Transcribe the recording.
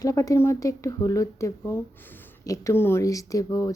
মশলাপাতির মধ্যে একটু হলুদ দেব, একটু মরিচ দেব।